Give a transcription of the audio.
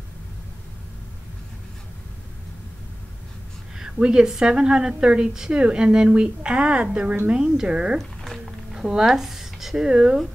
We get 732, and then we add the remainder plus 2.